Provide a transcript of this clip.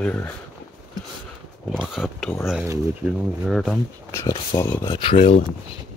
Here, walk up to where I originally heard them. Try to follow that trail and.